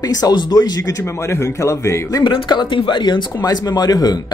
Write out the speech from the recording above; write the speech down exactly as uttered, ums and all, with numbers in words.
Compensar os dois gigas de memória RAM que ela veio. Lembrando que ela tem variantes com mais memória RAM.